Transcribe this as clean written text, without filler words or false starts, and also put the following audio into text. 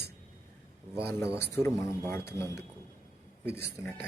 వాళ్ళ వస్తువులు మనం వాడుతున్నందుకు విధిస్తున్న.